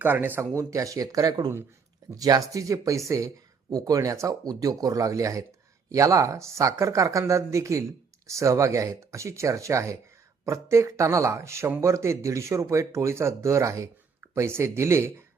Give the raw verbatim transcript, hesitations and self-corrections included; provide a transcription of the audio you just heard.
कारणे सांगून त्या शेतकऱ्याकडून जास्तीचे पैसे उकळण्याचा उद्योग करू लागले आहेत. याला साखर कारखानदार देखील सहभागी आहेत अशी चर्चा आहे. प्रत्येक टनाला शंभर ते दीडशे रुपये टोळीचा दर आहे. पैसे दिले.